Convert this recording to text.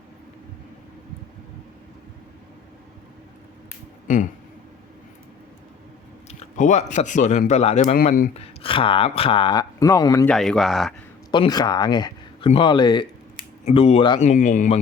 เพราะว่าสัดส่วนมันประหลาดด้วยมั้งมันขาน่องมันใหญ่กว่าต้นขาไงคุณพ่อเลย ดูแล้วงงๆบาง